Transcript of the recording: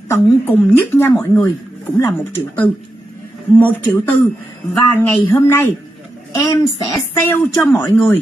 Tận cùng nhất nha mọi người, cũng là 1,4 triệu. 1,4 triệu. Và ngày hôm nay em sẽ sale cho mọi người.